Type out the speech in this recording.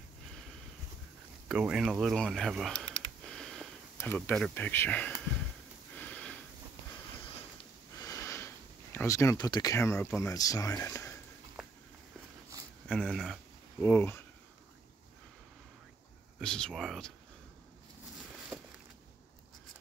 Go in a little and have a better picture. I was gonna put the camera up on that sign and then whoa, this is wild.